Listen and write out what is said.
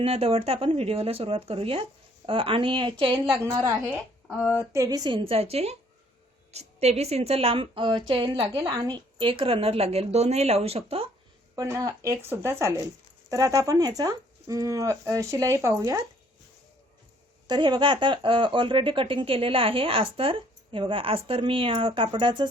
न दवडता आपण व्हिडिओला सुरुवात करूयात. आणि चेन लागणार आहे 23 इंचाची, 23 इंच लांब चेन लागेल आणि एक रनर लागेल. दोनही लावू शकतो, पण एकसुद्धा चालेल. तर आता आपण ह्याचा शिलाई पाहूयात. तर हे बघा, आता ऑलरेडी कटिंग केलेलं आहे अस्तर. हे बघा, अस्तर मी कापडाचंच.